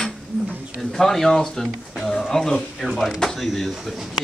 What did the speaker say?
And Connie Austin, I don't know if everybody can see this, but you